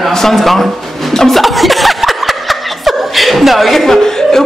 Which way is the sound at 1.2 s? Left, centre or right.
Centre.